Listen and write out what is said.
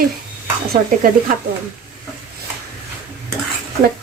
असं वाटते कधी खातो आम्ही. नक्की.